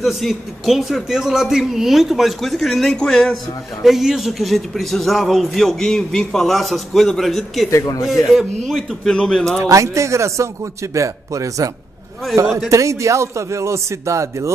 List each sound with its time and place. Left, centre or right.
0.0 s a man's voice: centre
3.8 s a man's voice: centre
9.6 s a man's voice: right